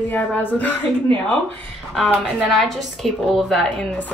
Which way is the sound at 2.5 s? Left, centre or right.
Centre.